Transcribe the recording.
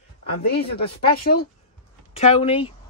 And these are the special Tony.